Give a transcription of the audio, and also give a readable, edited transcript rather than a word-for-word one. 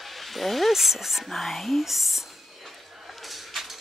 This is nice.